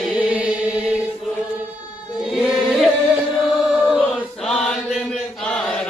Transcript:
Yerusalem.